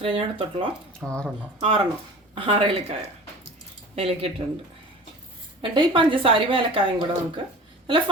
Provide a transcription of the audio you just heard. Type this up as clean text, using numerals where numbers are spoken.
ഞാൻ എടുത്തിട്ടുള്ളൂ. ആറെണ്ണം. ആറെണ്ണം, 6 ഏലക്കായ അതിലേക്ക് ഇട്ടിട്ടുണ്ട്. എന്നിട്ട് ഈ പഞ്ചസാരയും ഏലക്കായും കൂടെ നമുക്ക് നല്ല.